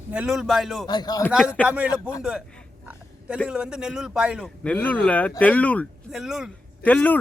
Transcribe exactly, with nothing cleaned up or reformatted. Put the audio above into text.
நெல்லூர் பாயிலு, அதாவது தமிழ்ல பூண்டு, தெலுங்குல வந்து நெல்லூர் பாயிலு. நெல்லூர்ல தெல்லூர். நெல்லூர். தெல்லூர்.